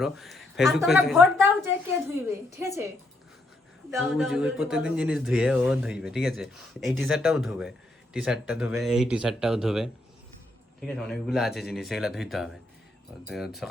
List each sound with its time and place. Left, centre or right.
0.0 s a woman's voice: centre
3.9 s speech: centre